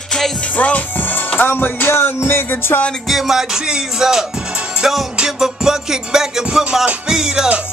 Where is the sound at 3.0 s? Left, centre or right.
Centre.